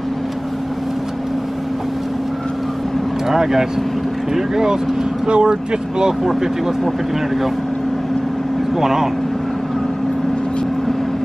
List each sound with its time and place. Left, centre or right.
3.3 s speech: centre
5.2 s speech: right
8.7 s speech: centre